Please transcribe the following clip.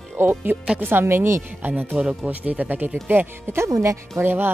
たくさんめに登録をしていただけてて、で多分ね、これは。